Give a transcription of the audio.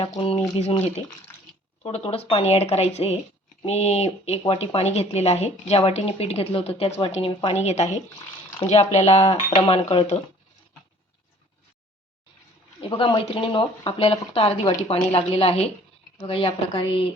टाकून मी भिजून घेते. थोडं थोडंच पाणी ॲड करायचं आहे. मी एक वाटी पाणी घेतलेलं आहे. ज्या वाटीने पीठ घेतलं होतं त्याच वाटीने मी पाणी घेत आहे, म्हणजे आपल्याला प्रमाण कळतं. हे बघा मैत्रिणींनो, आपल्याला फक्त अर्धी वाटी पाणी लागलेलं आहे. बघा या प्रकारे.